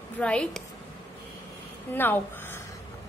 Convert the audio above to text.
Right now.